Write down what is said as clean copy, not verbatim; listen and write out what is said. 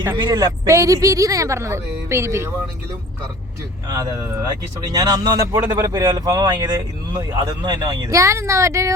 Peri peri ഞാൻ പറഞ്ഞത്, peri peri. വേവാണെങ്കിലും correct. അതെ അതെ അതെ, അതൊക്കെ ഇഷ്ടപ്പെട്ടു. ഞാൻ അന്ന് വന്നപ്പോൾ ഇതേപോലെ പെരി അൽഫാമ വാങ്ങിയത്, ഇന്ന് അതൊന്നും എന്നെ വാങ്ങിയത്. ഞാൻ എന്നാ മറ്റൊരു.